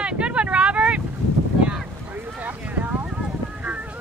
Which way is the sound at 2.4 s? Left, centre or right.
Right.